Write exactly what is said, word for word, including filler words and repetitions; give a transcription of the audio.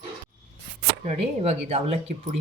ನೋಡಿ, ಇವಾಗ ಇದು ಅವಲಕ್ಕಿ ಪುಡಿ.